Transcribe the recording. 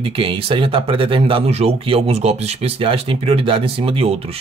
De quem? Isso aí já está pré-determinado no jogo, que alguns golpes especiais têm prioridade em cima de outros.